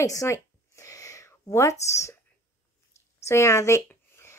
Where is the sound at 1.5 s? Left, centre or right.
Left.